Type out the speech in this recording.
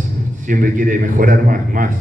Siempre quiere mejorar más, más.